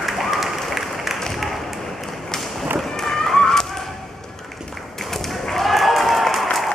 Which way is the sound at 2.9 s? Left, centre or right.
Centre.